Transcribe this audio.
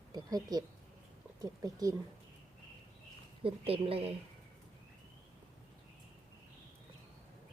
เดี๋ยวค่อยเก็บไปกิน ขึ้นเต็มเลย